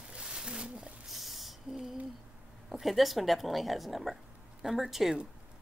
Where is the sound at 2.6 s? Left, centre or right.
Centre.